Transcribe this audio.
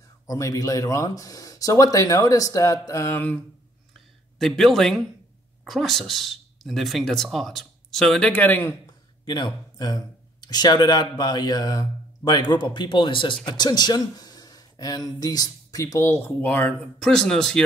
Or maybe later on. So what they notice that the building crosses, and they think that's odd. So they're getting, shouted at by a group of people, and it says, attention! And these people who are prisoners here.